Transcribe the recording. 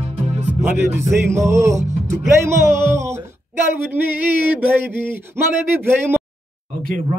My baby say more, to play more. Girl with me, baby. My baby play more. Okay, right.